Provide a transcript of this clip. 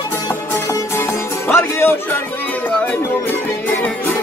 Šargija, šargija, ljubiš.